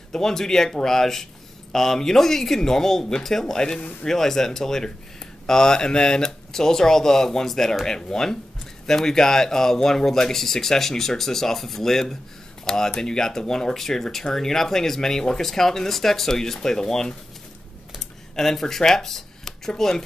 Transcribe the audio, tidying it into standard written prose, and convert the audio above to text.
The one Zoodiac Barrage. You know that you can normal Whiptail? I didn't realize that until later. And then, so those are all the ones that are at 1. Then we've got one World Legacy Succession. You search this off of Lib. Then you got the one Orchestrated Return. You're not playing as many Orcust count in this deck, so you just play the one. And then for traps, triple